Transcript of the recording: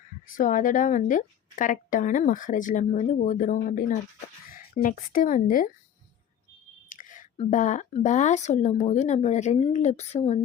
So அதோட வந்து கரெக்டான மஹ்ரஜில் நம்ம வந்து ஓதுறோம் அப்படின்னு அர்த்தம். நெக்ஸ்ட்டு வந்து ப சொல்லும் போது நம்மளோட ரெண்டு லிப்ஸும் வந்து.